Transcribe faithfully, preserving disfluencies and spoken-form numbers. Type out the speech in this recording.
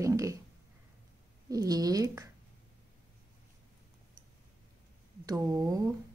एक, दो।